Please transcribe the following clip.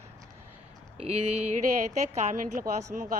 ఇది వీడియో అయితే కామెంట్ల కోసము.